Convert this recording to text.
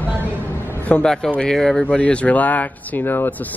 Come back over here, everybody is relaxed, you know, it's a